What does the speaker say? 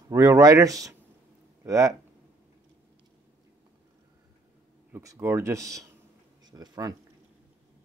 RealRyders. That looks gorgeous. So the front.